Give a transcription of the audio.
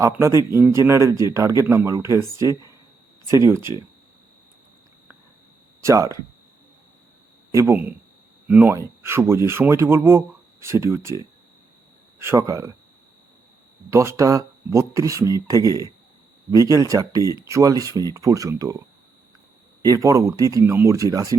আপনাদের in general যে target number উঠে এসছে সেটি হচ্ছে 4 এবং 9। শুভ যে সময়টি বলবো সেটি হচ্ছে সকাল 10টা 32 মিনিট থেকে বিকেল 4টে 44 মিনিট পর্যন্ত। এর পরবর্তী 3 নম্বর যে রাশি।